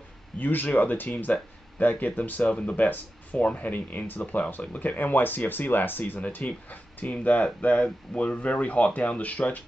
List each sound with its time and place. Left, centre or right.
0.4 s speech: left